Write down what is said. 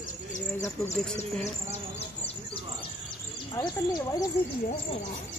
ये गाइस आप लोग देख सकते हैं। अरे तो ले वही वीडियो।